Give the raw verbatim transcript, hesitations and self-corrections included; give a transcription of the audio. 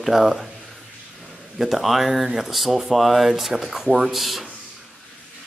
Out. You got the iron, you got the sulfides, you got the quartz.